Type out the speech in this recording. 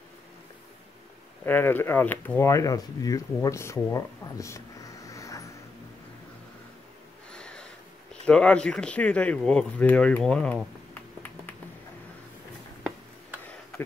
And it's as bright as you once was. So as you can see, they work very well.